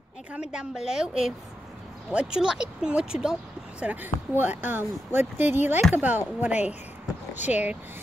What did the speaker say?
And comment down below if what you like and what you don't. So what did you like about what I shared?